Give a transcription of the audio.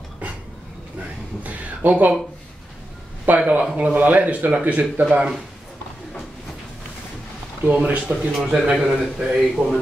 Näin. Onko paikalla olevalla lehdistöllä kysyttävää? Tuomaristokin on sen näköinen, että ei kommentoi.